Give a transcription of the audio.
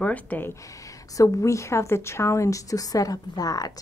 Birthday. So we have the challenge to set up that.